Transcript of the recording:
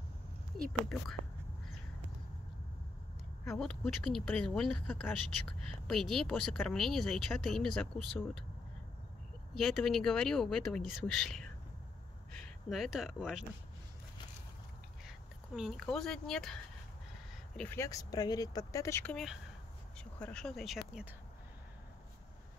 И побег. А вот кучка непроизвольных какашечек. По идее, после кормления зайчата ими закусывают. Я этого не говорила, вы этого не слышали. Но это важно. Так, у меня никого сзади нет. Рефлекс проверить под пяточками. Все хорошо, зайчат нет.